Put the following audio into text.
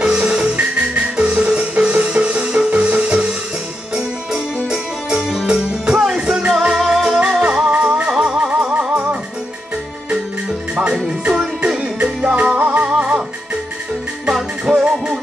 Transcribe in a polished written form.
开声啊，卖孙的呀，满口。